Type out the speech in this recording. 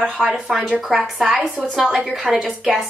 How to find your correct size, so it's not like you're kind of just guessing.